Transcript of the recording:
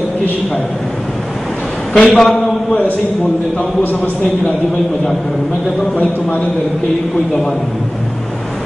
की शिकायत है। कई बार मैं उनको ऐसे ही बोल देता हूँ, वो समझते हैं कि राजीव भाई मजाक कर रहे हैं। मैं कहता हूँ भाई तुम्हारे दर्द के लिए कोई दवा नहीं है।